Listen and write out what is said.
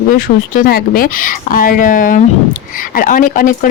সুস্থ থাকবে। আর আর অনেক অনেক করে।